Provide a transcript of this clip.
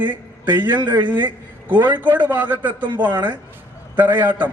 തെയ്യം കഴിഞ്ഞ് കോഴിക്കോട് ഭാഗത്തെത്തുമ്പോഴാണ് തിറയാട്ടം.